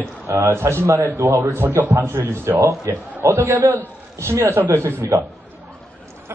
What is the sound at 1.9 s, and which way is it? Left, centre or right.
Speech, right.